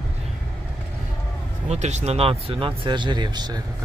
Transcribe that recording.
Смотришь на нацию, нация ожиревшая какая.